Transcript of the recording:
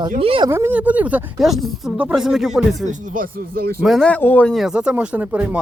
Ні, ви мені не потрібні. Я ж до працівників поліції. Вас залишили. Мене, о, ні, за це можете не перейматися.